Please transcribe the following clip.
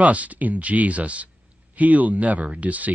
Trust in Jesus. He'll never deceive.